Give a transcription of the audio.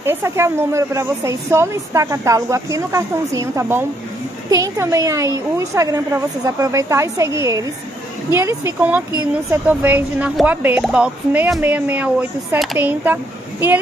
Esse aqui é o número para vocês solicitar catálogo aqui no cartãozinho, tá bom? Tem também aí o Instagram para vocês aproveitar e seguir eles. E eles ficam aqui no setor verde, na rua B, box 666870. E eles